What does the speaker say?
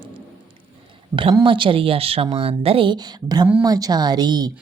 ಬ್ರಹ್ಮಚರ್ಯಾಶ್ರಮ ಅಂದರೆ ಬ್ರಹ್ಮಚಾರಿ.